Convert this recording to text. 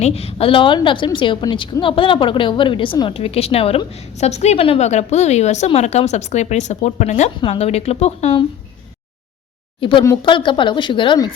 அதில் all option save பண்ணி வச்சுக்கோங்க. அப்போ தான் நான் போடக்கூடிய ஒவ்வொரு வீடியோஸும் நோட்டிஃபிகேஷனாக வரும். சப்ஸ்கிரைப் பண்ண பார்க்குற புது வியூவர்ஸும் மறக்காமல் சப்ஸ்கிரைப் பண்ணி சப்போர்ட் பண்ணுங்கள். வாங்க வீடியோக்குள்ளே போகலாம். இப்போ ஒரு 3/4 கப் அளவுக்கு சுகரை ஒரு மிக்ஸி.